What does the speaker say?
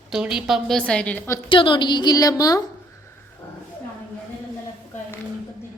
തുണി പമ്പേഴ്സ് അതിനില്ല. ഒറ്റ ഒന്നും ഉണങ്ങിക്കില്ലമ്മ.